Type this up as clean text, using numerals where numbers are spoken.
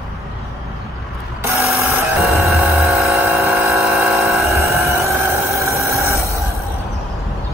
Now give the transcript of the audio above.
(no speech)